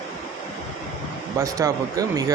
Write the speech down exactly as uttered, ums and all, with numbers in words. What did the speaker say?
Bus ஸ்டாப்புக்கு மிக.